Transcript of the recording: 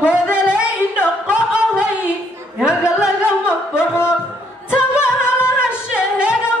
Hodalay noqo ohay yaga lagama baxo tabahalaha sheega.